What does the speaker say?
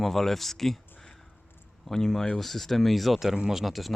Walewski. Oni mają systemy izoterm, można też